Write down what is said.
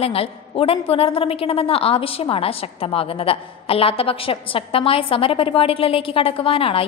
പാലങ്ങൾ ഉടൻ പുനർനിർമ്മിക്കണമെന്ന ആവശ്യമാണ് ശക്തമാകുന്നത്. അല്ലാത്തപക്ഷം ശക്തമായ സമരപരിപാടികളിലേക്ക് കടക്കുവാനാണ്.